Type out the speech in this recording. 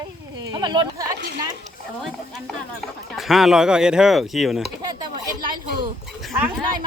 ເຂົາມາລົນເທີອາຄິວນະ. ໂອ້ຍ ອັນ 500 ກໍ 500 ก็เอ็ดเฮอคิวนะ เอ็ดเฮอ แต่ว่าเอ็ดหลายเฮอ ได้ม